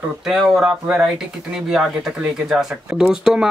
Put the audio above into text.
होते हैं और आप वैरायटी कितनी भी आगे तक लेके जा सकते हैं। दोस्तों मैं